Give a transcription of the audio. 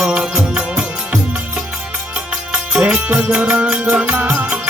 એક જ રંગના.